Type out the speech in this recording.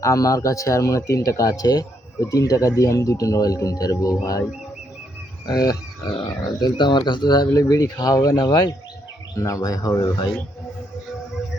আমার কাছে আর মনে হয় 3 টাকা আছে, ওই 3 টাকা দিয়ে আমি দুটো রয়্যাল কিনতে পারবো ভাই। তাহলে তো আমার কাছে তো তাহলে বিড়ি খাওয়া হবে না ভাই। না ভাই, হবে ভাই।